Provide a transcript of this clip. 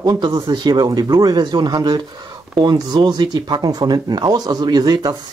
Und dass es sich hierbei um die Blu-ray-Version handelt. Und so sieht die Packung von hinten aus. Also ihr seht, das